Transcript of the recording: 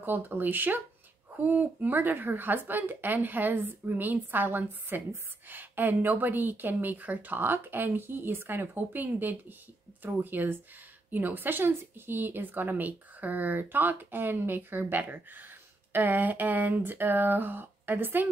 Called Alicia, who murdered her husband and has remained silent since, and nobody can make her talk, and he is kind of hoping that through his, you know, sessions, he is gonna make her talk and make her better. And at the same